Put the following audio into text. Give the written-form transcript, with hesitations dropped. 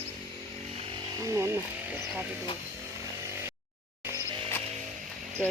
ห้องนู้นนะเดี๋ยวพาไปดู